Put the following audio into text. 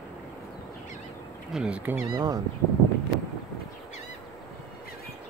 What is going on?